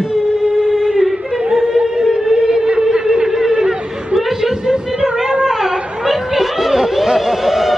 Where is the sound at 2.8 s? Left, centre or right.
Centre.